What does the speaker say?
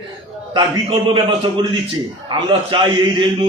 তার বিকল্প ব্যবস্থা করে দিচ্ছে। আমরা চাই এই রেল।